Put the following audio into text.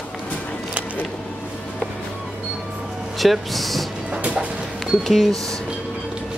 Chips, cookies.